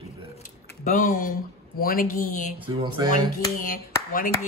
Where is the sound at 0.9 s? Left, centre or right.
Left.